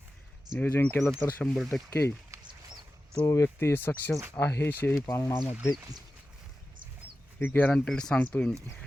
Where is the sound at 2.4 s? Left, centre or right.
Right.